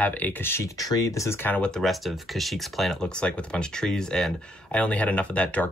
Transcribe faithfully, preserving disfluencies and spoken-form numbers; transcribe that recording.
Have a Kashyyyk tree. This is kind of what the rest of Kashyyyk's planet looks like with a bunch of trees, and I only had enough of that dark